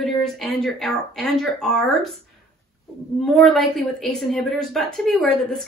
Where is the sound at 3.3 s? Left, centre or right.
Centre.